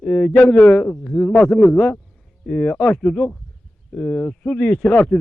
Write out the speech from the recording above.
Kendi hizmetimizle açtık, su diye çıkarttık.